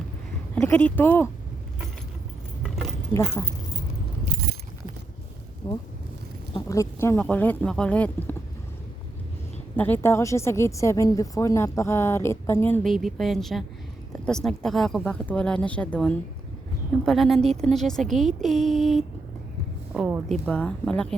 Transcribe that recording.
Halika dito. Halika. Oh, makulit yan, makulit, makulit. Nakita ko siya sa gate 7 before, napakaliit pa yun, baby pa yan siya. Tapos nagtaka ako bakit wala na siya doon. Yung pala, nandito na siya sa gate 8. Oh, 'di ba? Malaki.